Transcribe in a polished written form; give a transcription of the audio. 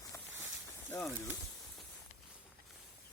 Devam ediyoruz.